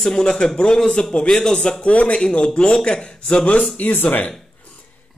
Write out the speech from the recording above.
Sem mu na Hebronu zapovedal zakone in odloke za ves Izrael.